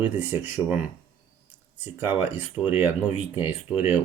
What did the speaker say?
Якщо вам цікава історія, новітня історія.